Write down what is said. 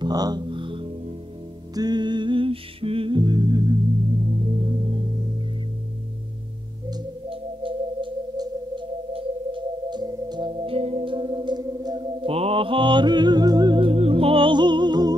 Pax düşür. Baharım olur.